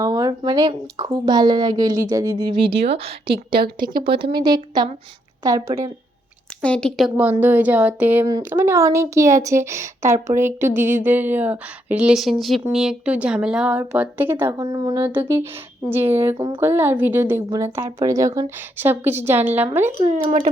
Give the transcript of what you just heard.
আমার মানে খুব ভালো লাগে ওই লিজা দিদির ভিডিও। টিকটক থেকে প্রথমে দেখতাম, তারপরে টিকটক বন্ধ হয়ে যাওয়াতে মানে অনেকই আছে। তারপরে একটু দিদিদের রিলেশনশিপ নিয়ে একটু ঝামেলা হওয়ার পর থেকে তখন মনে হতো কি যে এরকম করলে আর ভিডিও দেখবো না। তারপরে যখন সব কিছু জানলাম, মানে মোটামুটি।